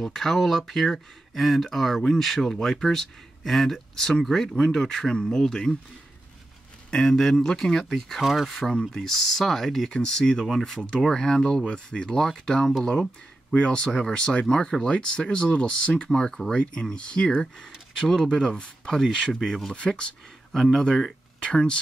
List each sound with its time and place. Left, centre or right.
0.0 s speech: centre
7.1 s speech: centre
8.2 s speech: centre
8.5 s speech: centre
14.9 s speech: left
19.7 s speech: left